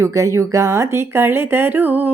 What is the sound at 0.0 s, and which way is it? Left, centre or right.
Speech, right.